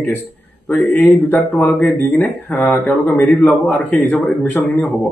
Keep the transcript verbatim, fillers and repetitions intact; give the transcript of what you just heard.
Test. তো এই দুটাত তোমালোকে দি কিনে তেওঁলোকে মেৰিট ওলাব আৰু সেই হিচাপত এডমিশ্যনখিনি হ'ব।